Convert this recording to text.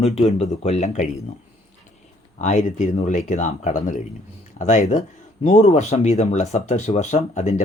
99 കൊല്ലം കഴിയുന്നു. 1200-ലേക്ക് നാം കടന്നു കഴിഞ്ഞു. അതായത് 100 വർഷം വീതമുള്ള സപ്തർഷി വർഷം അതിന്റെ